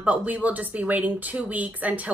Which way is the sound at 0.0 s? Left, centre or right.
Right.